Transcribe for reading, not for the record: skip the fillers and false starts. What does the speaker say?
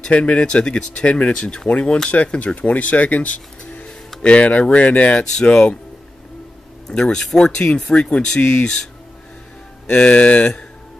10 minutes. I think it's 10 minutes and 21 seconds or 20 seconds. And I ran that, so there was 14 frequencies.